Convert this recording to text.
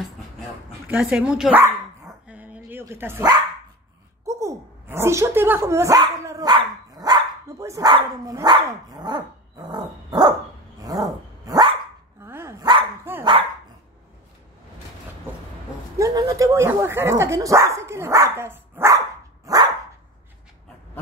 Porque hace mucho lío, el lío que está haciendo. Cucu, si yo te bajo me vas a dejar la ropa. ¿No puedes esperar un momento? Ah, estás enojada. No, no, no te voy a bajar hasta que no se te sequen las patas.